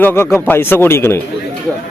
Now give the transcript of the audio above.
പൈസ കൂടിക്കണ്.